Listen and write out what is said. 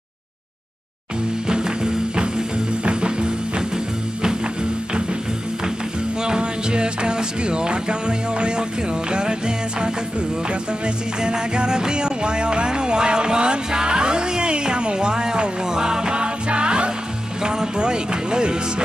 Well, I'm just out of school, like I'm real, real cool. Gotta dance like a fool. Got the message that I gotta be a wild, I'm a wild one. Ooh, yeah, I'm a wild one. Gonna break loose.